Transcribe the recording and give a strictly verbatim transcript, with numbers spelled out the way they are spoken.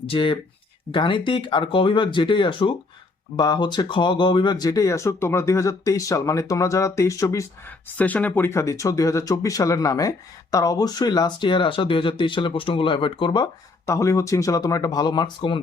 যে গাণিতিক আর ক বিভাগ যেটাই আসুক বা হচ্ছে খ গ বিভাগ যেটাই আসুক, তোমরা দুই হাজার তেইশ সাল, মানে তোমরা যারা তেইশ চব্বিশ সেশনে পরীক্ষা দিচ্ছ দুই হাজার চব্বিশ সালের নামে, তারা অবশ্যই লাস্ট ইয়ারে আসা দুই হাজার তেইশ সালের প্রশ্নগুলো অ্যাভয়েড করবা। তাহলেই হচ্ছে ইনশাল্লাহ তোমরা একটা ভালো মার্কস কমন।